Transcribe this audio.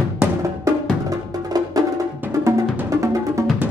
(no speech)